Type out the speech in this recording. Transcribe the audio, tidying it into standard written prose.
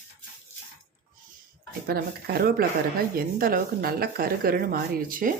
இப்போ நமக்கு கருவேப்பிலை பாருங்கள் எந்த அளவுக்கு நல்லா கரு கருன்னு மாறிடுச்சு.